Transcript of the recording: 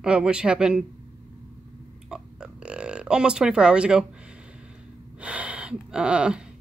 Which happened almost 24 hours ago.